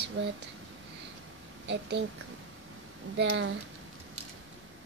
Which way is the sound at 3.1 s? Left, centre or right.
Right.